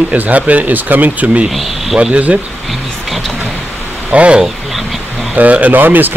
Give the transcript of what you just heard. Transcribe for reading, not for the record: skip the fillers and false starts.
Is happening, is coming to me. What is it? Un escadron Oh, arrive là maintenant. An army is